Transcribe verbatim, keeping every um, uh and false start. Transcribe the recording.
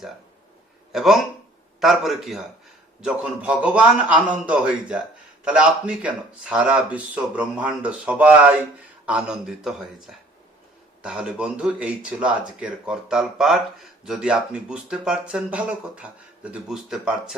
যায়। এবং তারপরে কি হয়, যখন ভগবান আনন্দ হয়ে যায়, তাহলে আপনি কেন, সারা বিশ্ব ব্রহ্মাণ্ড সবাই আনন্দিত হয়ে যায়। তাহলে বন্ধু, এই ছিল আজকের করতাল পাঠ। যদি আপনি বুঝতে পারছেন ভালো কথা, যদি বুঝতে পারছেন।